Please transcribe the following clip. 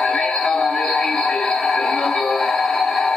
The next number on this piece is the number.